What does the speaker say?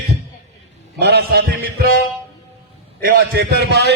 મારા સાથી મિત્ર એવા ચૈતરભાઈ.